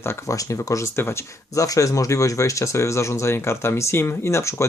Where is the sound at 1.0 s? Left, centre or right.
Left.